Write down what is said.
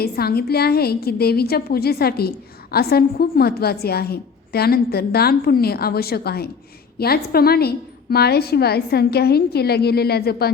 सांगितले आहे की देवीच्या पूजेसाठी आसन खूप महत्त्वाचे आहे. त्यानंतर दान पुण्य आवश्यक आहे. याचप्रमाणे माळेशिवाय संख्याहीन केल्या गेलेल्या जपां.